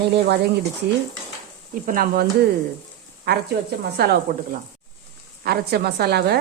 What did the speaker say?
எண்ணெயிலே வதங்கிடுச்சு. இப்போ நம்ம வந்து அரைச்சி வச்ச மசாலாவை போட்டுக்கலாம். அரைச்ச மசாலாவை.